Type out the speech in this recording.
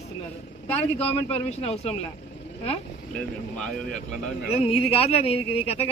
దానికి government permission అవసరంలా? ఆ? లేదు మేడం, మాది ఎట్లా మేడం. నీది కాదులే, నీ కథ.